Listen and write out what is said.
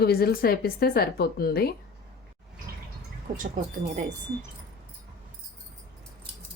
Whistles వేపిస్తే సరిపోతుంది. కొంచెం కొత్తిమీర వేసి.